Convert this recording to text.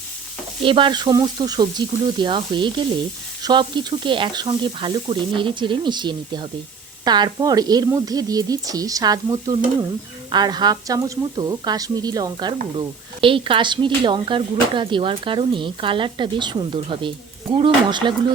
এবার সমস্ত সবজিগুলো দেওয়া হয়ে গেলে সব কিছুকে একসঙ্গে ভালো করে নেড়ে চেড়ে মিশিয়ে নিতে হবে। তারপর এর মধ্যে দিয়ে দিচ্ছি স্বাদ মতো নুন আর হাফ চামচ মতো কাশ্মীরি লঙ্কার গুঁড়ো। এই কাশ্মীরি লঙ্কার গুঁড়োটা দেওয়ার কারণে কালারটা বেশ সুন্দর হবে। গুঁড়ো মশলাগুলো।